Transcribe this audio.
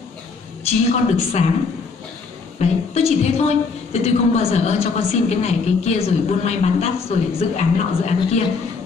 Trí con được sáng. Đấy, tôi chỉ thế thôi. Thì tôi không bao giờ cho con xin cái này cái kia rồi buôn may bán đắt rồi dự án nọ dự án kia.